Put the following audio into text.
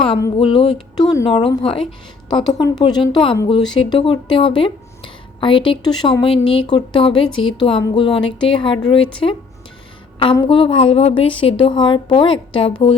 আমগুলো একটু নরম হয় ততক্ষণ পর্যন্ত আমগুলো সেদ্ধ করতে হবে। আর এটা একটু সময় নিয়ে করতে হবে, যেহেতু আমগুলো অনেকটাই হার্ড রয়েছে। আমগুলো ভালোভাবে সেদ্ধ হওয়ার পর একটা বোল।